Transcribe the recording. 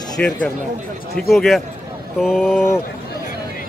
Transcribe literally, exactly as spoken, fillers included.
Share करना है। ठीक हो गया। तो।